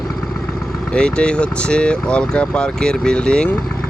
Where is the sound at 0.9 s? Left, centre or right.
Centre.